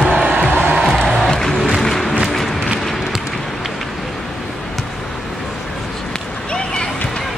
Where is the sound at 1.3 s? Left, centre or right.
Centre.